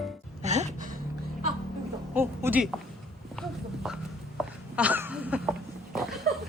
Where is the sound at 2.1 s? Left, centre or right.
Centre.